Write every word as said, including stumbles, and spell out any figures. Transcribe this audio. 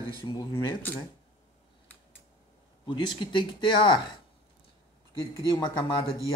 Esse movimento, né? Por isso que tem que ter ar, porque ele cria uma camada de